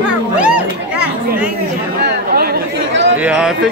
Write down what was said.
Yes, thank you. Yeah, I think.